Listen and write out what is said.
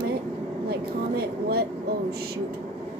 Comment what, oh shoot.